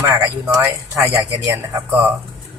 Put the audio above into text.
มากอายุน้อย ถ้าอยากจะเรียนนะครับ ก็